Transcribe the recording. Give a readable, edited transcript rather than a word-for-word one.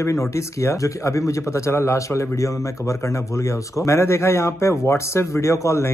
भी नोटिस किया, जो कि अभी मुझे पता चला, लास्ट वाले वीडियो में मैं कवर करना भूल गया उसको। मैंने देखा यहाँ पे WhatsApp video call नहीं।